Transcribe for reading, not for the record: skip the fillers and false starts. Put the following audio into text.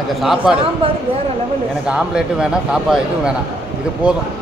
எனக்கு சாப்பாடு சாம்பார் வேற லெவலு. எனக்கு ஆம்லேட்டும் வேணாம், சாப்பாடு இதுவும் வேணாம், இது போதும்.